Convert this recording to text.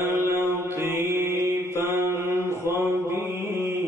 لطيفا خبيرا.